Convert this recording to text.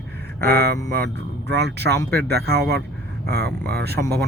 Donald ট্রাম্পের দেখা হওয়ার সম্ভাবনা।